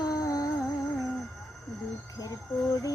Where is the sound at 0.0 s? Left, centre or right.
Left.